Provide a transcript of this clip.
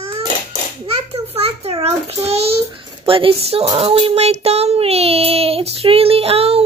Not too faster, okay? But it's so owie, my thumb ring. It's really owie.